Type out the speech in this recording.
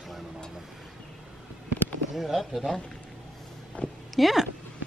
Yeah, that did, huh? Yeah.